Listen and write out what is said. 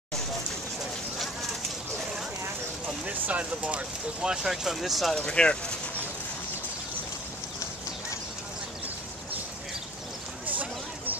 On this side of the barn. Those wash racks are on this side over here.